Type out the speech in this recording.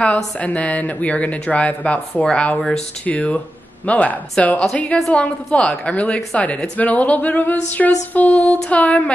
House, and then we are gonna drive about 4 hours to Moab. So I'll take you guys along with the vlog. I'm really excited. It's been a little bit of a stressful time.